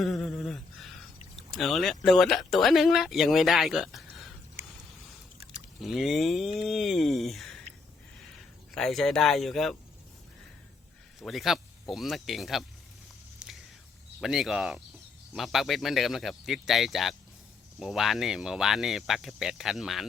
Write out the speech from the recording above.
เอาละโดดละตัวหนึ่งละยังไม่ได้ก็ นี่ ใส่ใช้ได้อยู่ครับ สวัสดีครับ ผมนักเก่งครับ วันนี้ก็ มาปักเบ็ดเหมือนเดิมนะครับ ติดใจจาก เมื่อวานนี่ปักแค่8คันหมาน